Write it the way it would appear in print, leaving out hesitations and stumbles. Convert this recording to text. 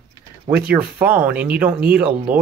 with your phone, and you don't need a lawyer.